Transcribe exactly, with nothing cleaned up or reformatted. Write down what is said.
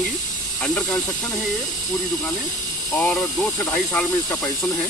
Under construction है ये पूरी दुकानें और दो से ढाई साल में इसका पोजीशन है।